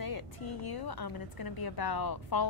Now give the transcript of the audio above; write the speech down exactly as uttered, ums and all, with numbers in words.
At T U, um, and it's gonna be about fall.